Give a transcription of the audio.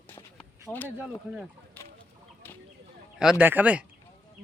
আমাদের জাল ওখানে আছে। এবার দেখাবে।